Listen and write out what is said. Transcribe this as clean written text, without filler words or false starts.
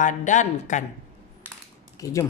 Padankan. Okey, jom.